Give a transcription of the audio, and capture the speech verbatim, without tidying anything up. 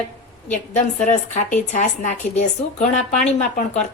એકદમ સરસ ખાટી છાશ નાખી દેશું. ઘણા પાણીમાં પણ કરતા.